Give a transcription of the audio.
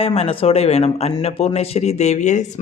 മനസ്സോടെ വേണം അന്നപൂർണേശ്വരി ദേവിയെ.